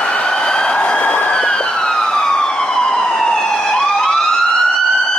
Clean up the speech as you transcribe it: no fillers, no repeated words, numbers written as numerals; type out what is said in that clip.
(no speech)